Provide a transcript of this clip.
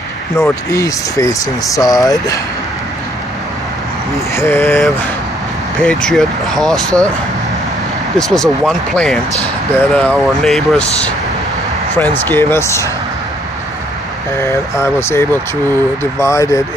Northeast facing side, we have Patriot Hosta. This was a one plant that our neighbors, friends gave us, and I was able to divide it.